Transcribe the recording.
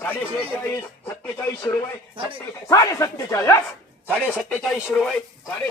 46.5, 4700 रुपये, 47.5, 4750 रुपये, साडे.